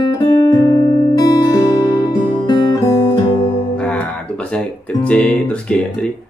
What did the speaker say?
Nah, itu bassnya ke C terus G ya. Jadi.